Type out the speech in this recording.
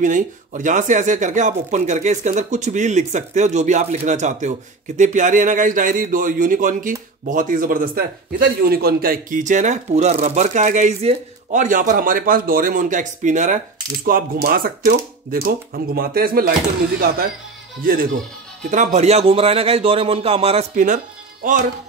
भी नहीं। और यहां से ऐसे करके आप ओपन करके इसके अंदर कुछ भी लिख सकते हो जो भी आप लिखना चाहते हो। कितनी प्यारी है ना guys diary unicorn की, बहुत ही जबरदस्त है। इधर यूनिकॉर्न का एक की चेन है, पूरा रबर का है गाइस ये। और यहाँ पर हमारे पास डोरेमोन का एक स्पिनर है जिसको आप घुमा सकते हो। देखो हम घुमाते हैं, इसमें लाइट और म्यूजिक आता है। ये देखो कितना बढ़िया घूम रहा है ना गाइस डोरेमोन का हमारा स्पिनर। और